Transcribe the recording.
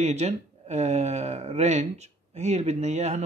Region range هي اللي بدنا إياها.